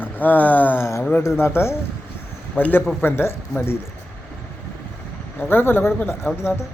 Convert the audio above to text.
ആ, അവിടെ ഇരുന്നാട്ടെ, വല്യപ്പൂപ്പന്റെ മടിയിൽ. കുഴപ്പമില്ല, കുഴപ്പമില്ല, അവിടെ ഇരുന്നാട്ടെ.